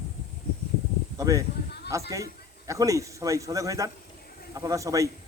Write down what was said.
তবে আজকেই এখনই সবাই সজাগ হয়ে যান। আপনারা সবাই।